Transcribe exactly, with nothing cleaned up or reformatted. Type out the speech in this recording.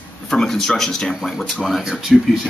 From a construction standpoint, what's going on here? It's a two-piece.